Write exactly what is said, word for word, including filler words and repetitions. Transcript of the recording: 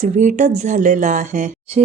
स्वीटच झालेला आहे.